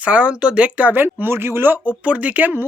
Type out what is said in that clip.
সাধারণত দেখতে পাবেন মুরগিগুলো ওপর দিকে মুখ।